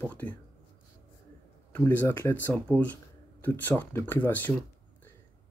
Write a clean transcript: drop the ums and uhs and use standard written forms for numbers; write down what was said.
Portée. Tous les athlètes s'imposent toutes sortes de privations.